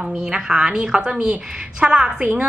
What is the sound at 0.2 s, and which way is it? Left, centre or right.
A woman's voice, centre.